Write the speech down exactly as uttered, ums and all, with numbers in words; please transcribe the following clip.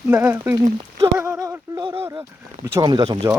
나는 따라라라라 미쳐갑니다 점점.